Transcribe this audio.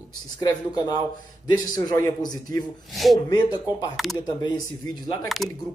Se inscreve no canal, deixa seu joinha positivo, comenta, compartilha também esse vídeo lá naquele grupo.